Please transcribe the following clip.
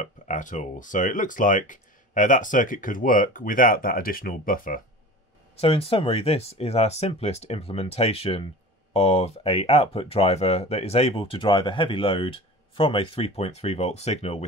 At all. So it looks like that circuit could work without that additional buffer. So in summary, this is our simplest implementation of a output driver that is able to drive a heavy load from a 3.3 volt signal.